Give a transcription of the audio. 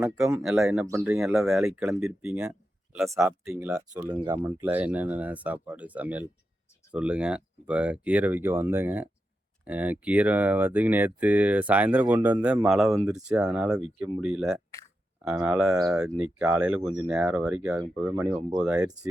வணக்கம். எல்லாம் என்ன பண்ணுறீங்க? எல்லாம் வேலைக்கு கிளம்பியிருப்பீங்க. எல்லாம் சாப்பிட்டீங்களா? சொல்லுங்கள் கமெண்ட்டில். என்னென்ன சாப்பாடு சமையல் சொல்லுங்கள். இப்போ கீரை விற்க வந்தேங்க. கீரை வந்து நேற்று சாயந்தரம் கொண்டு வந்தேன். மழை வந்துருச்சு, அதனால் விற்க முடியல. அதனால் இன்னைக்கு காலையில் கொஞ்சம் நேரம் வரைக்கும் ஆகும். இப்போவே மணி 9 ஆயிடுச்சு.